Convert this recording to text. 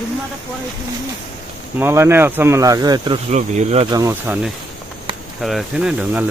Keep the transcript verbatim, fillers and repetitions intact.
मलाई नै अचम्म लाग्यो, यत्रो ठुलो भिर र जङ्गल छ भने। तर थिएन ढुङ्गा।